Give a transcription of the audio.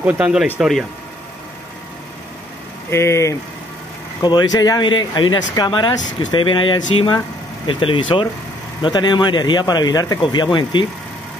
Contando la historia. Como dice allá, mire, hay unas cámaras que ustedes ven allá encima, el televisor. No tenemos energía para vigilarte, confiamos en ti.